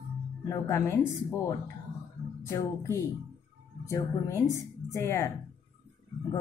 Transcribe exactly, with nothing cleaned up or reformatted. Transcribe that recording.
Nauka means boat. Chauki. Chauki means chair.